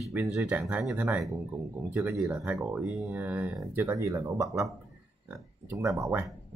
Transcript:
PNJ trạng thái như thế này cũng cũng cũng chưa có gì là thay đổi, chưa có gì là nổi bật lắm, chúng ta bỏ qua.